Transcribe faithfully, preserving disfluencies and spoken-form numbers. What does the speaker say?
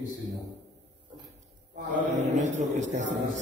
Señor. Padre nuestro que estás en el